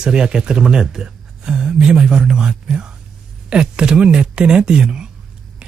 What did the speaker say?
පරිසරයක් ඇත්තටම නැද්ද? මෙහෙමයි වරුණ මහත්මයා. ඇත්තටම නැත්තේ නෑ, තියෙනවා.